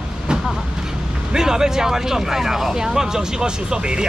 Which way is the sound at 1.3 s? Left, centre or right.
Centre.